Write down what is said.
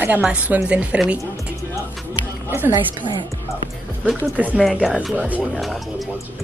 I got my swims in for the week. That's a nice plant. Look what this man got is watching, y'all.